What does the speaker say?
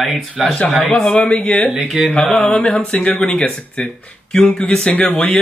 Lights, अच्छा, हवा हवा में ये है, लेकिन हवा हवा में हम सिंगर को नहीं कह सकते। क्यों? क्योंकि सिंगर वही है।